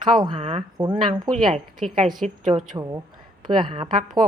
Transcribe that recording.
เข้าหาขุนนางผู้ใหญ่ที่ใกล้ชิดโจโฉเพื่อหาพรรคพวก